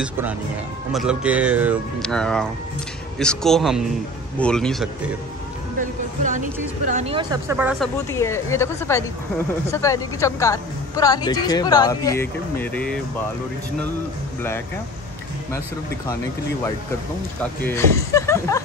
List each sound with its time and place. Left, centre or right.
0.0 s speech: centre
5.8 s speech: right; by 7.9 s centre
8.1 s a woman's voice: centre
17.4 s a woman's voice: centre